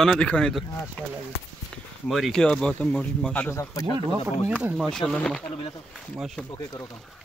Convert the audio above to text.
دکھائیں ادھر۔ ماشاءاللہ جی۔ موری۔ کیا بات ہے، موری، ماشاءاللہ۔ ماشاءاللہ، ماشاءاللہ۔ اوکے کرو کم۔